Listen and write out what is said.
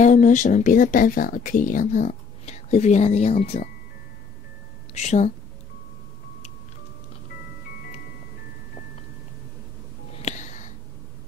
还有没有什么别的办法可以让它恢复原来的样子？说。